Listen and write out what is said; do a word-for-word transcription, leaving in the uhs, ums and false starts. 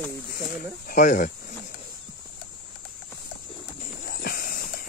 হয় হয়।